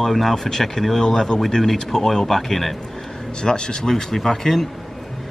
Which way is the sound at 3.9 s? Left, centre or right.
Centre.